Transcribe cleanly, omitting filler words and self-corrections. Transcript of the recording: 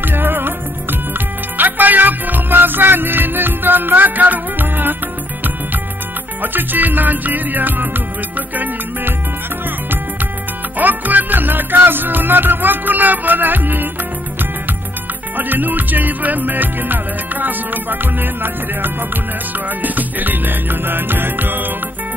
Akpayọkụ maza anyị ndị n'akara ụwa. Ọchịchị Naijiria nọdụ ekpeke anyị mee. Ọkụ ebe na aka azụ nọdụ ọkụ n'obodo anyị. Ọ dị n'uche ibe mee kinara eke azụ gbakọ na Naijiria kọbụ na-eso anyị. Eri na-enyo n'anya enyo.